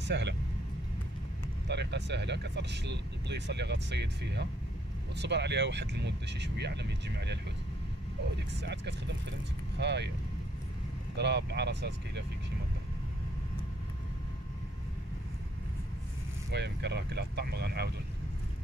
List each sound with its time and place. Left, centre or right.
0.0 s speech: right
1.7 s speech: right
8.5 s speech: right
11.1 s speech: right
16.5 s speech: right